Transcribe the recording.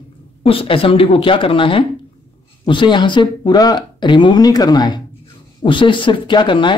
उस SMD को क्या करना है, उसे यहाँ से पूरा रिमूव नहीं करना है, उसे सिर्फ क्या करना है,